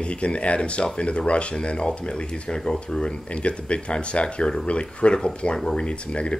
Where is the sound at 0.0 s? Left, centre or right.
Left.